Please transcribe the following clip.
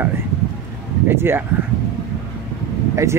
အဲ့ထက်။